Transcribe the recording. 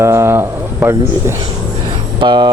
Pag